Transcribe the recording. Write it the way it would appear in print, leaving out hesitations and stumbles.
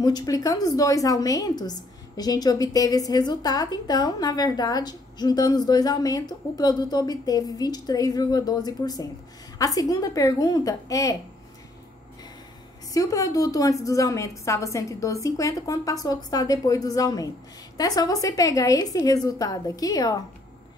Multiplicando os dois aumentos, a gente obteve esse resultado. Então, na verdade, juntando os dois aumentos, o produto obteve 23,12%. A segunda pergunta é: se o produto antes dos aumentos custava 112,50, quanto passou a custar depois dos aumentos? Então, é só você pegar esse resultado aqui, ó.